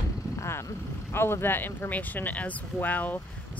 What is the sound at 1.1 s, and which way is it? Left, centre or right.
Speech, left.